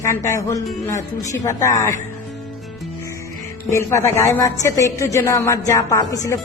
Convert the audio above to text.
এখানটায় হল তুলসী পাতা আর বেলপাতা গায়ে মারছে, তো একটুর জন্য আমার যা পা পিছলে।